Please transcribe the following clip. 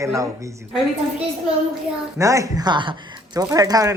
લાવો બીજું. નહીં, ચોકલેટ આવે.